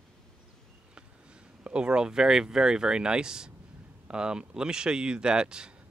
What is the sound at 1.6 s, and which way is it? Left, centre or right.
Speech, right.